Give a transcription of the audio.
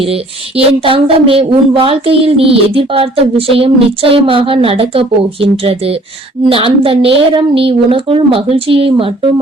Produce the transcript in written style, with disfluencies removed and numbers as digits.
என் தங்கமே, உன் வாழ்க்கையில் நீ எதிர்பார்த்த விஷயம் நிச்சயமாக நடக்கப் போகின்றது. அந்த நேரம் நீ உனக்குள் மகிழ்ச்சியை மட்டும்.